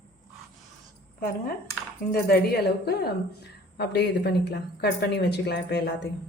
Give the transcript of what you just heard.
பாருங்கள், இந்த தடி அளவுக்கு அப்படியே இது பண்ணிக்கலாம், கட் பண்ணி வச்சுக்கலாம். இப்போ எல்லாத்தையும்.